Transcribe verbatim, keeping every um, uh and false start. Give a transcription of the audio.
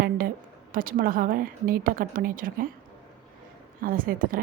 ரெண்டு பச்சை மிளகாவை நீட்டாக கட் பண்ணி வச்சுருக்கேன், அதை சேர்த்துக்கிறேன்.